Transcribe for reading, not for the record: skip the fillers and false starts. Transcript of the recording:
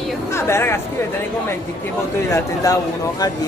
Vabbè ragazzi, scrivete nei commenti che voto gli date da 1 a 10.